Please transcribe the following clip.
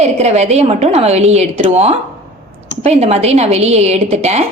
இருக்கிற விதையை மட்டும் நம்ம வெளியே எடுத்துருவோம். இப்போ இந்த மாதிரி நான் வெளியே எடுத்துட்டேன்.